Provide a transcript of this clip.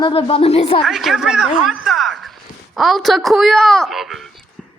Da bana mezarlık Hey, give me the hot dog. Al takoyu al.